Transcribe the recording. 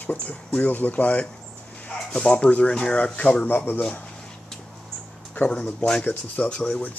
What the wheels look like. The bumpers are in here. I've covered them up with blankets and stuff so they wouldn't.